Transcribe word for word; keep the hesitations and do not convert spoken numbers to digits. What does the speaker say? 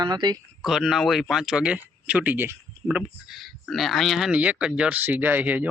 નથી, ઘરના હોય પાંચ વાગે છૂટી જાય, બરાબર. અને અહીંયા છે ને એક જ જર્સી ગાય છે જો.